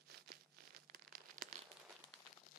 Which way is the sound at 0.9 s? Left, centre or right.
Right.